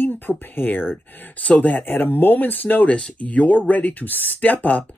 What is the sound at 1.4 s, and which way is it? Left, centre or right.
Speech, left.